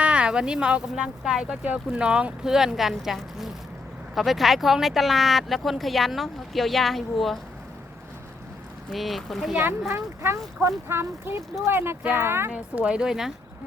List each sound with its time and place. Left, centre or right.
0.0 s speech: centre
8.9 s speech: centre
9.9 s speech: right
12.5 s speech: centre